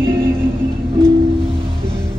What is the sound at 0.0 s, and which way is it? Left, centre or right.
Music, centre.